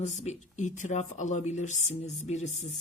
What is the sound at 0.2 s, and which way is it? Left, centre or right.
Speech, left.